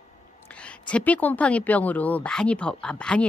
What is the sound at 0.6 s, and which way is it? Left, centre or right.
A woman's voice, centre.